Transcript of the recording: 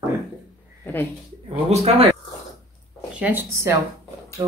Peraí. Eu vou buscar mais. Gente do céu.